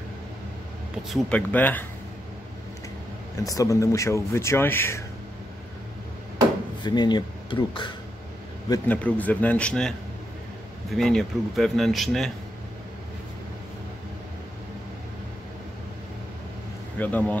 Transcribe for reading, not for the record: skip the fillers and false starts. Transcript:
Podsłupek B, więc to będę musiał wyciąć. Wymienię próg, wytnę próg zewnętrzny, wymienię próg wewnętrzny. Wiadomo,